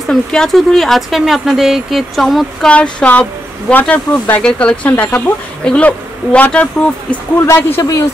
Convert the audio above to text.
আমি কেয়া চৌধুরী। আজকে আমি আপনাদেরকে চমৎকার সব ওয়াটারপ্রুফ ব্যাগের কালেকশন দেখাবো। এগুলো waterproof school bag হিসেবে ইউজ।